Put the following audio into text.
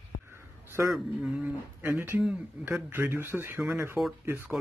Sir, anything that reduces human effort is called.